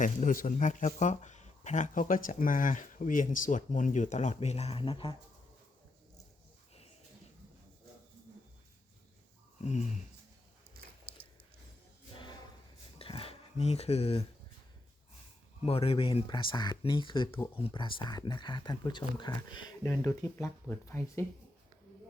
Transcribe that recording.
แต่โดยส่วนมากแล้วก็พระเขาก็จะมาเวียนสวดมนต์อยู่ตลอดเวลานะคะ ค่ะนี่คือ บริเวณปราสาทนี่คือตัวองค์ปราสาทนะคะ ท่านผู้ชมค่ะ เดินดูที่ปลั๊กเปิดไฟสิ